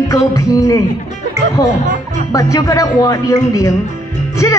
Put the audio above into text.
高片呢，吼，目睭阁咧活灵灵。这个。